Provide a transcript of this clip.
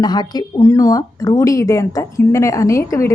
ಹಾಕಿ ಉಣ್ಣುವ ರೂಢಿ ಇದೆ ಅಂತ ಹಿಂದಿನ ಅನೇಕ.